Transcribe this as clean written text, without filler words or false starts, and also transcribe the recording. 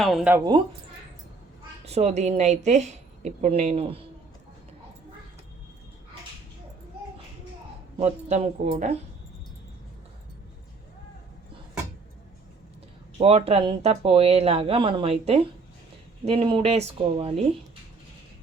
ఉండవు. సో దీన్ని అయితే ఇప్పుడు నేను మొత్తం కూడా వాటర్ అంతా పోయేలాగా మనమైతే దీన్ని ముడేసుకోవాలి.